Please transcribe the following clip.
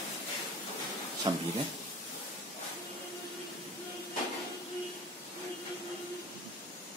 Sampire.